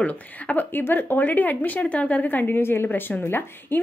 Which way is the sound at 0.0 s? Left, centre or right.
Left.